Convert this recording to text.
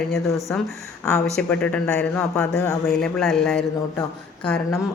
കഴിഞ്ഞ ദിവസം ആവശ്യപ്പെട്ടിട്ടുണ്ടായിരുന്നു. അപ്പോൾ അത് അവൈലബിൾ അല്ലായിരുന്നു കേട്ടോ. കാരണം